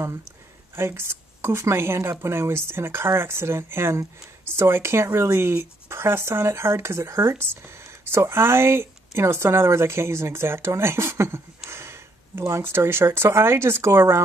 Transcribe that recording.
I goofed my hand up when I was in a car accident, and so I can't really press on it hard because it hurts. So I, you know, so in other words, I can't use an X-Acto knife. Long story short. So I just go around.